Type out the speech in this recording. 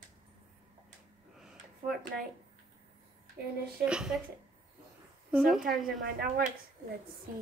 Fortnite, and it should fix it. Sometimes it might not work. Let's see.